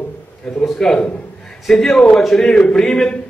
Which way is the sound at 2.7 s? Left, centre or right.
Centre.